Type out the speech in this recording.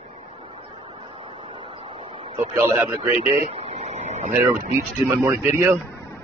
Hope y'all are having a great day. I'm headed over to the beach to do my morning video.